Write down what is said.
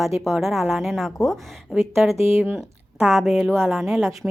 Powder, అలానే నాకు విత్తడిది తాబేలు, అలానే లక్ష్మీ.